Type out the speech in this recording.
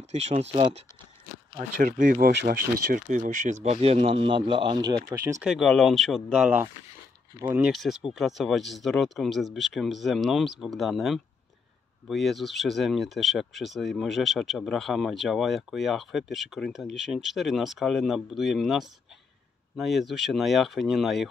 1000 lat, a cierpliwość, właśnie cierpliwość jest zbawienna dla Andrzeja Kwaśniewskiego, ale on się oddala, bo on nie chce współpracować z Dorotką, ze Zbyszkiem, ze mną, z Bogdanem, bo Jezus przeze mnie też, jak przez Mojżesza czy Abrahama działa jako Jahwe, 1 Koryntian 10:4, na skale nabuduje nas na Jezusie, na Jahwe, nie na